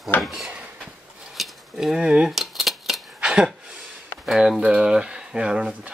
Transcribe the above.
Like, eh. And yeah, I don't have the